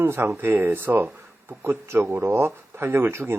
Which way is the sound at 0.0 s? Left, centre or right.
Right.